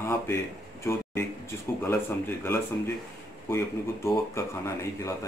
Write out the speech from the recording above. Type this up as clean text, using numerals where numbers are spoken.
यहाँ पे जो जिसको गलत समझे गलत समझे, कोई अपने को दो वक्त का खाना नहीं खिलाता।